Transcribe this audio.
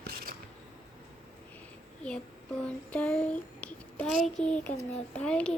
예쁜 딸기 같네요. 딸기.